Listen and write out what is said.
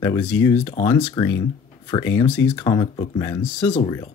that was used on screen for AMC's Comic Book Men's sizzle reel.